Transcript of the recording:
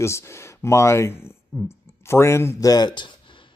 Is my friend that